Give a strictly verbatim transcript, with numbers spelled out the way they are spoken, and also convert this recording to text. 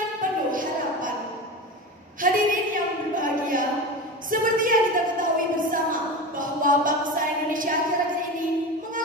Penuh harapan. Hadirin yang berbahagia, seperti yang kita ketahui bersama bahwa bangsa Indonesia akhir-akhir ini.